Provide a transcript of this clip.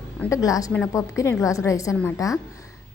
అంటే గ్లాస్ మినపప్పుకి 2 గ్లాసులు రైస్ అనమాట.